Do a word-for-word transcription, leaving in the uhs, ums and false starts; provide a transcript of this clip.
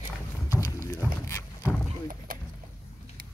Je dirais. Oui.